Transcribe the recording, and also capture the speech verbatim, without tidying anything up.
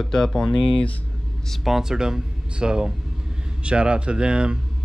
Hooked up on these, sponsored them, so shout out to them.